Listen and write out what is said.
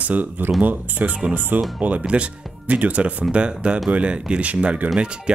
Durumu söz konusu olabilir. Video tarafında da böyle gelişimler görmek.